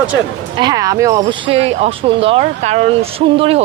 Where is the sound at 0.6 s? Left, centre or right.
Centre.